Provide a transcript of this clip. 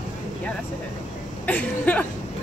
Yeah, that's it.